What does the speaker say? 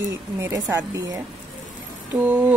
मेरे साथ भी है। तो।